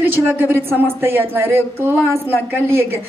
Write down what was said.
Человек говорит самостоятельно. Я говорю, классно, коллеги.